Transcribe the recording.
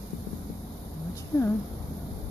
Watch him.